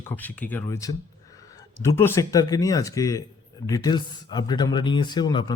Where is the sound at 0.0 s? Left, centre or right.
Centre.